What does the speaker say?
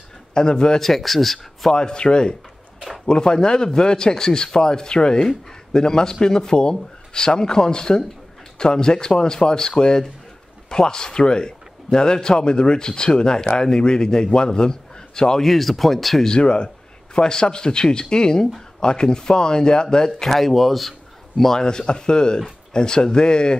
and the vertex is 5, 3. Well, if I know the vertex is 5, 3, then it must be in the form some constant times x minus 5 squared plus 3. Now, they've told me the roots are 2 and 8. I only really need one of them, so I'll use the point 2, 0. If I substitute in, I can find out that k was minus a third. And so there